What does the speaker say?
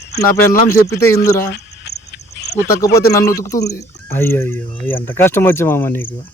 నా పెళ్ళాం చెప్పితే ఇందురా, ఉతకపోతే నన్ను ఉతుకుతుంది. అయ్యయ్యో, ఎంత కష్టం వచ్చి మామ నీకు.